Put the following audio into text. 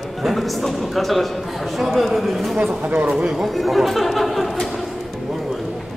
스토프 가져가시고. 시합해야 되는데 일로 가서 가져가라고요, 이거? 봐봐. 뭐 하는 거야, 이거?